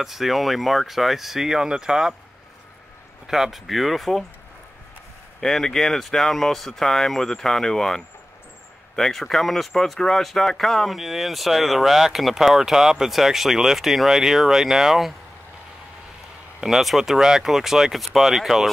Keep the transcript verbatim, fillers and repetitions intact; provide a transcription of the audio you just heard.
That's the only marks I see on the top. The top's beautiful. And again, it's down most of the time with the tonneau on. Thanks for coming to Spuds Garage dot com. The inside of the rack and the power top, it's actually lifting right here, right now. And that's what the rack looks like. It's body color.